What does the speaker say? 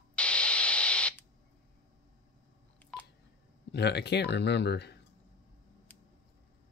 Now, I can't remember.